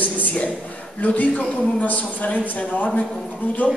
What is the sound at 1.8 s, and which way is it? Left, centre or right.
Speech, left.